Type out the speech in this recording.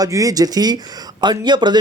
જોઈએ, જેથી અન્ય પ્રદેશ.